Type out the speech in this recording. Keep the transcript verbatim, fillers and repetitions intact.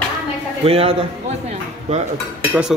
Cunhada. Oi, cunhada. Qual, qual é o seu